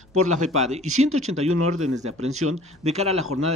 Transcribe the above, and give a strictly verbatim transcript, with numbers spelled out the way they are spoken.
Por la FEPADE y ciento ochenta y una órdenes de aprehensión de cara a la jornada.